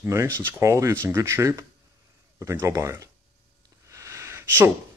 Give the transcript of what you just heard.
Nice, it's quality, it's in good shape. I think I'll buy it. So,